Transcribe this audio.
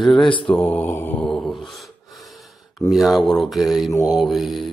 Il resto mi auguro che i nuovi.